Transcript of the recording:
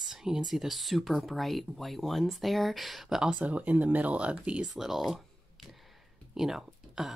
You can see the super bright white ones there, but also in the middle of these little, you know,